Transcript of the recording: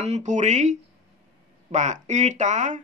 ភូរី បាទអ៊ីតា។